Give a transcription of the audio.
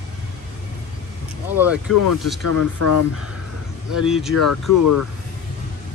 All of that coolant is coming from that EGR cooler.